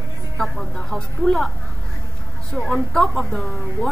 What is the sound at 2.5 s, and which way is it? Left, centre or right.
Speech, centre.